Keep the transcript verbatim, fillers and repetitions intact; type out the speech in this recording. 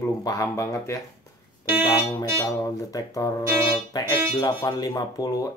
Belum paham banget ya tentang metal detektor T X delapan lima puluh.